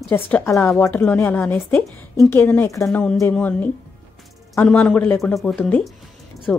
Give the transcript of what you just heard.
Just అలా వాటర్లోనే అలా అనేస్తే ఇంకేదైనా ఎక్కడన్నా ఉందేమో అని అనుమానం కూడా లేకుండా పోతుంది. సో.